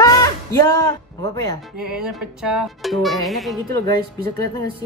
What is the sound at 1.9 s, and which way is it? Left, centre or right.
Speech, centre.